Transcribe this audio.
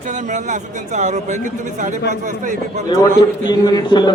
मिळाला नाही असा त्यांचा आरोप आहे की तुम्ही 5:30 वाजता एबी फॉर्म शेवटचे 3 मिनिट शिल्लक.